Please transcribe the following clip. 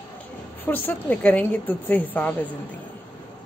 फुर्सत में करेंगे तुझसे हिसाब है ज़िंदगी।